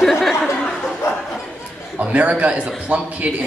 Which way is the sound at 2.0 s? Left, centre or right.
Right.